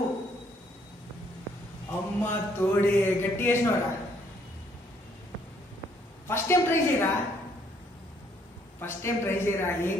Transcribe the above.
అమ్మ తోడే గట్టి చేసినవరా. First time try చేయరా, first time try చేయరా. ఏం.